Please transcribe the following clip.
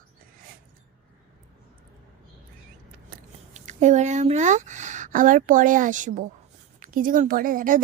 এবারে আমরা আবার পরে আসবো, কিছুক্ষণ পরে।